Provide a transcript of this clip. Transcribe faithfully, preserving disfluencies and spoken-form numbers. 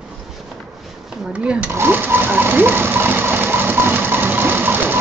और ये हमारी आखिरी।